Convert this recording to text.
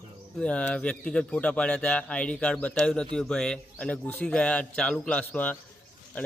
વ્યક્તિગત ફોટા પાડ્યા હતા, આઈડી કાર્ડ બતાવ્યું નહોતું એ ભયે અને ઘૂસી ગયા ચાલુ ક્લાસમાં. અને.